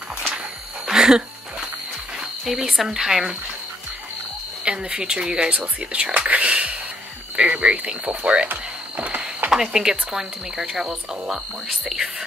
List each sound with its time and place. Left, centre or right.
0.8 s a sound: centre
2.4 s speech: centre
4.6 s speech: centre
8.5 s music: right
9.5 s speech: centre